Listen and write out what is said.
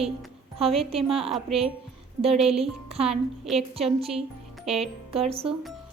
હવે તેમાં આપણે દળેલી ખાંડ 1 ચમચી એડ કરશું.